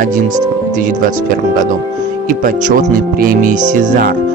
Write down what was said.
2011 и 2021 году и почетной премии «Сезар»